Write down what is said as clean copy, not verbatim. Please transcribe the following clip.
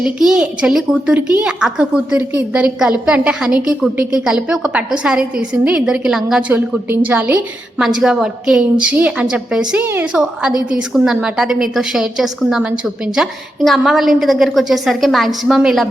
చెల్లి కూతురికి, అక్క కూతురికి ఇద్దరికి కలిపి, అంటే హనీకి కుట్టికి కలిపి ఒక పట్టు శారీ తీసింది. ఇద్దరికి లంగా చోలు కుట్టించాలి మంచిగా వర్క్ చేయించి అని చెప్పేసి, సో అది తీసుకుందనమాట. అది మీతో షేర్ చేసుకుందామని చూపించా. ఇంకా అమ్మ వాళ్ళ ఇంటి దగ్గరికి వచ్చేసరికి మ్యాక్సిమం ఇలా